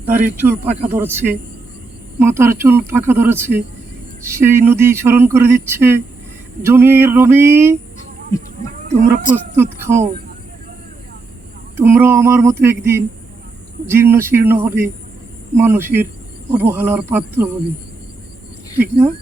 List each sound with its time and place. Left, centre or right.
0.0 s speech: right
0.9 s speech: centre
9.3 s speech: centre
11.8 s speech: centre